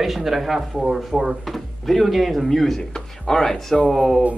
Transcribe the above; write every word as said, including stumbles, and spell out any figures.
That I have for, for video games and music. All right, so.